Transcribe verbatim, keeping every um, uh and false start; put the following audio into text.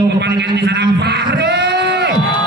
Kembalikan di sana Fahri.